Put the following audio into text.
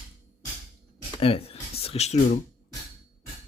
Evet, sıkıştırıyorum.